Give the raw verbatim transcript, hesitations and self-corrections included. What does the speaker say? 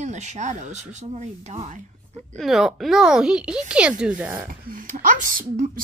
In the shadows for somebody to die. No, no, he, he can't do that. I'm.